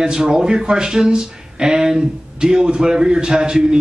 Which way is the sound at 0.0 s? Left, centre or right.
Centre.